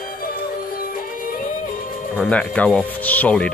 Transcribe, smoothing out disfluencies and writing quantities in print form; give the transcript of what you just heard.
And that go off solid.